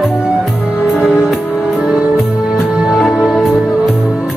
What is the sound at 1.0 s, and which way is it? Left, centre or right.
Music, centre.